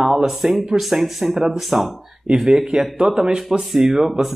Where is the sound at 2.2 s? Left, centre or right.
Centre.